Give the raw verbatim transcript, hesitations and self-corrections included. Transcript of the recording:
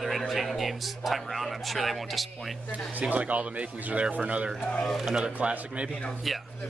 Entertaining game this time around. I'm sure they won't disappoint. Seems like all the makings are there for another another classic, maybe. Yeah.